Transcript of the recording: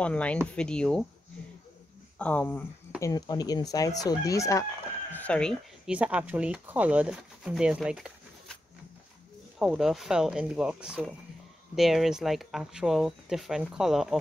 Online video in on the inside. So these are, sorry, these are actually colored, and there's like powder fell in the box, so there is like actual different color of